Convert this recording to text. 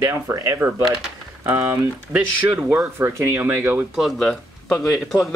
Down forever, but this should work for a Kenny Omega. We plug the